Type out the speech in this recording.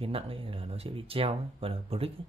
Nặng ấy là nó sẽ bị treo ấy, gọi là brick ấy.